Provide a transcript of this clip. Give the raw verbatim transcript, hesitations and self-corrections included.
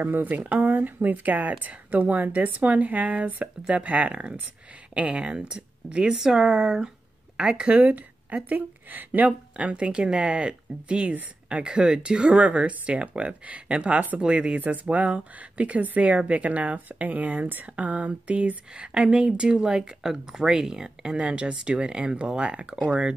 Moving on, we've got the one, this one has the patterns, and these are, I could, I think, nope, I'm thinking that these I could do a reverse stamp with, and possibly these as well, because they are big enough. And um, these, I may do like a gradient and then just do it in black, or